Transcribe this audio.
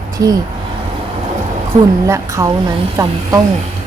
ที่คุณและเขานั้นจำต้อง